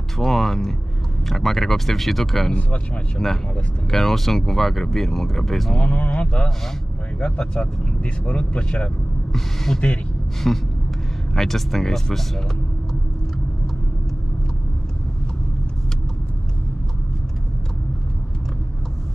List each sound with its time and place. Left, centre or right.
0.2 s speech: centre
5.8 s speech: left
10.4 s a sound: centre
11.3 s speech: centre